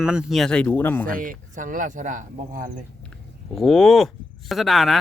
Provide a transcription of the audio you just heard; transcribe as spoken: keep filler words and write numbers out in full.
มันเฮียใส่ดุนะมึง ใส่สั่งลาซาด้าบ่ผ่านเลย โอ้โหลาซาด้านะ